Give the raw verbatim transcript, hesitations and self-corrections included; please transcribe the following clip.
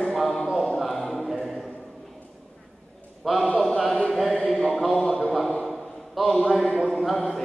ความต้องการที่แท้จริง ความต้องการที่แท้จริงของเขาก็คือว่า ต้องให้คุณทักษิณ